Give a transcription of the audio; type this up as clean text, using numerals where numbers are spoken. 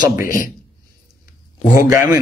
Biixi uu hogaaminayo.